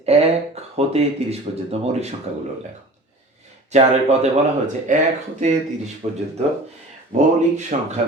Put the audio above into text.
1 হতে 30 পর্যন্ত মৌলিক সংখ্যাগুলো লেখো। 4-এর কতে বলা হয়েছে 1 হতে 30 পর্যন্ত মৌলিক সংখ্যা।